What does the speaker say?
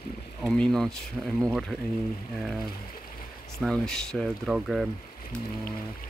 Ominąć mur i znaleźć drogę.